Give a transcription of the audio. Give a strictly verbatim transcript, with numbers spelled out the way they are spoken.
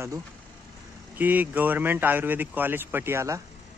दूँ कि government Ayurvedic college Patiala.